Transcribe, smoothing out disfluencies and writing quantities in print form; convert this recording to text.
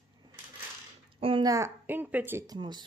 On a une petite mousse.